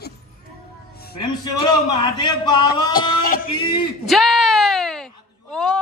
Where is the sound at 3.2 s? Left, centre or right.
Left.